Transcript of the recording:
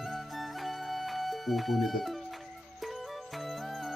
Kukunin ito.